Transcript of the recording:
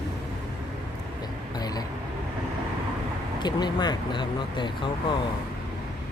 ไปแล้ว กินไม่มากนะครับเนาะแต่เขาก็